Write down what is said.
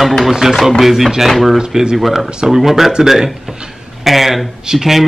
Was just so busy, January was busy, whatever. So we went back today, and she came.